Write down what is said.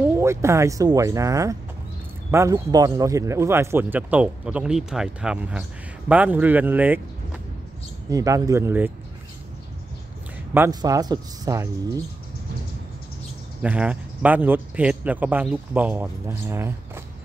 ยตายสวยนะ บ้านลูกบอลเราเห็นแล้วอุ้ยฝนจะตกเราต้องรีบถ่ายทำฮะบ้านเรือนเล็ก นี่บ้านเรือนเล็ก บ้านฟ้าสดใส นะฮะบ้านรถเพชรแล้วก็บ้านลูกบอลนะฮะ